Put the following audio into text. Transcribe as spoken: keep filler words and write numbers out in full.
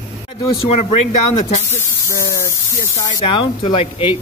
What I do is you wanna bring down the temperature, the P S I down to like eight.